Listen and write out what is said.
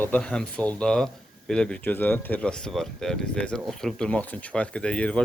Həm solda belə bir gözəl terrası var, dəyərli izləyicilər. Oturub durmaq üçün kifayət qədər yer var.